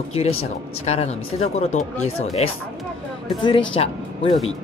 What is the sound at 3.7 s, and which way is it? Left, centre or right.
Speech, left.